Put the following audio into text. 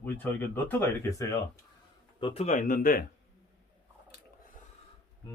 우리 저기 너트가 이렇게 있어요. 너트가 있는데.